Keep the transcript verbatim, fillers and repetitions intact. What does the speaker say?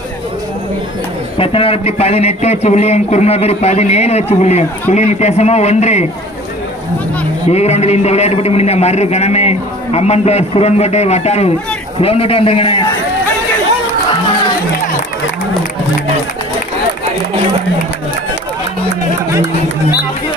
பெத்தனார்பட்டி பதினெட்டு வச்சு புள்ளியும், குருமலப்பேரி பதினேழு வச்சு புள்ளியும். புள்ளியின் வித்தியாசமா ஒன்று. ஏ கிரவுண்டில் இந்த விளையாட்டு போட்டி முடிந்த மறு கணமே அம்மன் பிளஸ் குருவன்கோட்டை வட்டாறு கிரவுண்ட் விட்டு வந்துருங்கண்ணே.